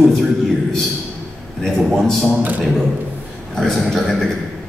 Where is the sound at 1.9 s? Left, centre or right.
Centre.